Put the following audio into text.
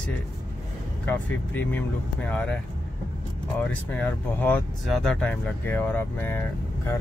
से काफ़ी premium look में आ रहा है और इसमें यार बहुत ज़्यादा टाइम लग गया। और अब मैं घर।